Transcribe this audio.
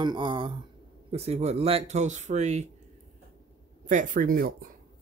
Let's see what, lactose-free, fat-free milk.